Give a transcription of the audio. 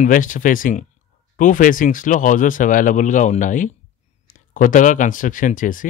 West facing 2 ఫేసింగ్స్లో houses అవైలబుల్గా ఉన్నాయి, కొత్తగా కన్స్ట్రక్షన్ చేసి.